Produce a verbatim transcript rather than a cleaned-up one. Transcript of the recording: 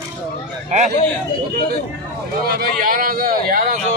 हैं? ग्यारह सौ।